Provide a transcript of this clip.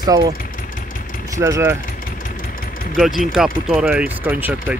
Stało. Myślę, że godzinka, półtorej skończę tutaj.